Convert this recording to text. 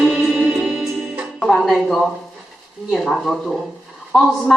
Nie ma go tu. On zmarł.